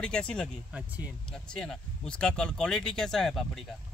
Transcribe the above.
कैसी लगी? अच्छी है। अच्छी है ना? उसका क्वालिटी कैसा है पापड़ी का?